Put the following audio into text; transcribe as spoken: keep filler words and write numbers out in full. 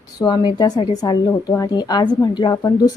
So आम्ही त्यासाठी चाललो होतो आणि आज म्हटलं आपण दुसरं.